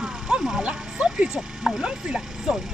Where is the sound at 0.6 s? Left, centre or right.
Right.